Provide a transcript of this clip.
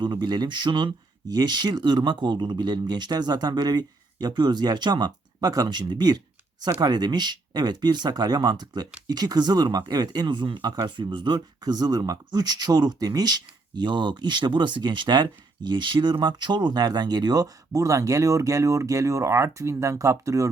Bilelim. Şunun Yeşilırmak olduğunu bilelim gençler. Zaten böyle bir yapıyoruz gerçi ama bakalım şimdi. 1 Sakarya demiş. Evet, 1 Sakarya mantıklı. 2 Kızılırmak. Evet, en uzun akarsuyumuzdur. Kızılırmak. 3 Çoruh demiş. Yok, işte burası gençler. Yeşilırmak. Çoruh nereden geliyor? Buradan geliyor, geliyor, geliyor. Artvin'den kaptırıyor.